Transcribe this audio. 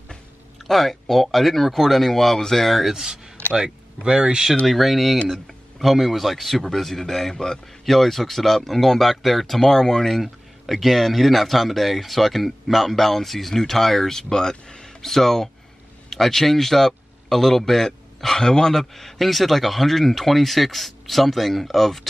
All right, well, I didn't record any while I was there. It's like very shittily raining and the homie was like super busy today, but he always hooks it up. I'm going back there tomorrow morning again. He didn't have time today, so I can mount and balance these new tires. But so I changed up a little bit. I wound up, I think he said like 126 something of